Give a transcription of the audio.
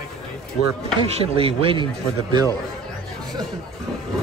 We're patiently waiting for the bill.